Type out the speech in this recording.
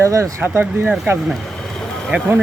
7-8 দিন আর কাজ নাই। এখন।